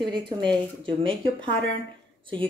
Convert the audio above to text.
To make, you make your pattern so you